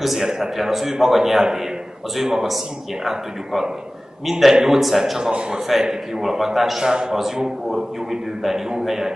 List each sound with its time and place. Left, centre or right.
0.0 s a man's voice: centre
6.8 s a man's voice: centre